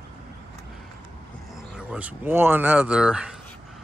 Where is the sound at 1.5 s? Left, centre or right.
Centre.